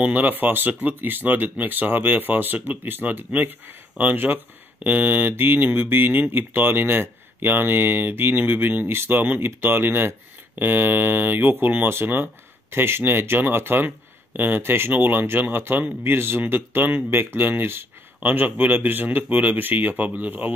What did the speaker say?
Onlara fasıklık isnat etmek, sahabeye fasıklık isnat etmek ancak dini mübinin iptaline, yani dini mübinin, İslam'ın iptaline, yok olmasına teşne, canı atan, teşne olan, can atan bir zındıktan beklenir. Ancak böyle bir zındık böyle bir şey yapabilir. Allah.